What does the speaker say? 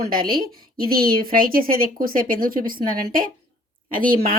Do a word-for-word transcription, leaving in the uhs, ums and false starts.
ఉండాలి. ఇది ఫ్రై చేసేది ఎక్కువసేపు ఎందుకు చూపిస్తున్నానంటే అది మా.